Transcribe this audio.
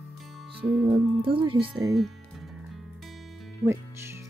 So, it doesn't actually say which.